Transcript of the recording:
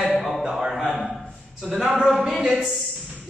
Of the hour hand. So the number of minutes